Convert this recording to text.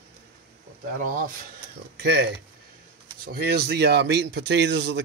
Put that off. Okay. So here's the meat and potatoes of the